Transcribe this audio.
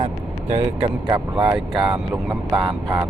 เจอกันกับรายการลุงน้ำตาลพา